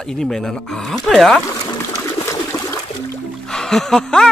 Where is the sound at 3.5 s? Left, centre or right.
Centre.